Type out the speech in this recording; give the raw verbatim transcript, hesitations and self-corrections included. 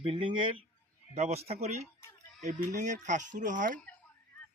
বিল্ডিংয়ের ব্যবস্থা করি। এই বিল্ডিংয়ের কাজ শুরু হয়।